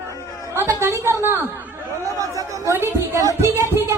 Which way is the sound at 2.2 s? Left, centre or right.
Right.